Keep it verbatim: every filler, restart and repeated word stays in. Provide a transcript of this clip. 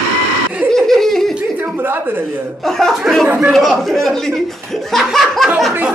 Tem um brother ali, ó. Tem um brother ali.